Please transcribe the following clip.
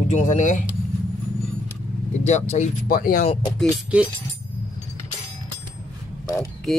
Ujung sana eh. Kejap, cari part yang okey sikit. Okey.